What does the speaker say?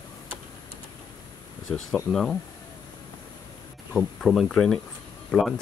I shall stop now. Pomegranate plant.